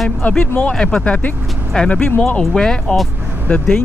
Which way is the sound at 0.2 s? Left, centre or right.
Left.